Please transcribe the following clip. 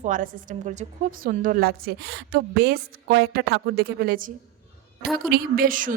ফোয়ারা সিস্টেম করেছে, খুব সুন্দর লাগছে। তো বেশ কয়েকটা ঠাকুর দেখে ফেলেছি। ঠাকুরই বেশ।